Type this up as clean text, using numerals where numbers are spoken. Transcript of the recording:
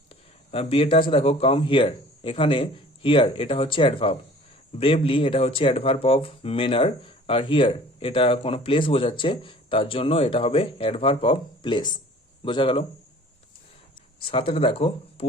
বিয়েটা আছে দেখো, কাম here, এখানে হিয়ার এটা হচ্ছে অ্যাডভার্ব, ব্রেভলি এটা হচ্ছে adverb of manner, R here এটা কোনো প্লেস বোঝাচ্ছে, তার জন্য এটা হবে adverb of place. বোঝা গেল? সাতেটা দেখো।